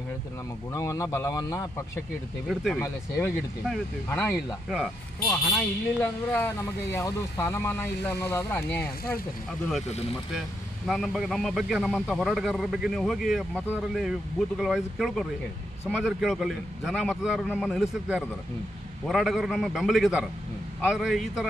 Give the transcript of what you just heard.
ಹೇಳ್ತೀರಿ, ನಮ್ಮ ಗುಣವನ್ನ ಬಲವನ್ನ ಪಕ್ಷಕ್ಕೆ ಇಡ್ತೀವಿ, ಇಡ್ತೀವಿ. ಆಮೇಲೆ ಸೇವೆಗೆ ಇಡ್ತೀವಿ, ಇಡ್ತೀವಿ. ಹಣ ಇಲ್ಲ. ಹಣ ಇಲ್ಲಿಲ್ಲ ಅಂದ್ರೆ ನಮಗೆ ಯಾವುದು ಸ್ಥಾನಮಾನ ಇಲ್ಲ ಅನ್ನೋದಾದ್ರೆ ಅನ್ಯಾಯ ಅಂತ ಹೇಳ್ತೀರಿ ನೀವು. ಅದು ಹೇಳ್ತಾ ಇದ್ದೀನಿ. ಮತ್ತೆ ನಾನು ನಮ್ಮ ಬಗ್ಗೆ, ನಮ್ಮಂಥ ಹೋರಾಟಗಾರರ ಬಗ್ಗೆ ನೀವು ಹೋಗಿ ಮತದಾರರಲ್ಲಿ ಬೂತ್ಗಳ ವೈಸ್ ಕೇಳ್ಕೊಳ್ರಿ, ಕೇಳಿ. ಸಮಾಜದಲ್ಲಿ ಕೇಳ್ಕೊಳ್ಳಿ. ಜನ ಮತದಾರರು ನಮ್ಮನ್ನು ನಿಲ್ಲಿಸಲಿಕ್ಕೆ ತಯಾರಿದ್ದಾರೆ, ಹೋರಾಟಗಾರರು ನಮ್ಮ ಬೆಂಬಲಿಗಿದ್ದಾರೆ. ಆದರೆ ಈ ಥರ.